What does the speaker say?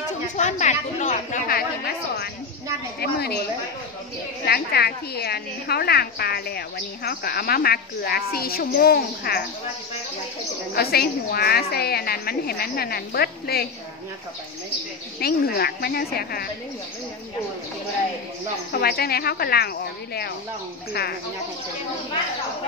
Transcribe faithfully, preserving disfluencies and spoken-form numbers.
ชุมชนบ้านกุหลาบเนาะค่ะที่มาสอน ในมือนี้ หลังจากที่อันเฮาล้างปลาแล้ว วันนี้เฮาก็เอามาหมักเกลือสี่ชั่วโมงค่ะ เอาใส่หัวใส่อันนั้นมันให้มันอันนั้นเบิดเลย ในเหงือกมันจังซี่ค่ะ เพราะว่าจังได๋เฮาก็ล้างออกอยู่แล้วค่ะ